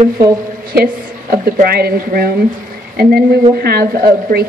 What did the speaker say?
Beautiful kiss of the bride and groom. And then we will have a break.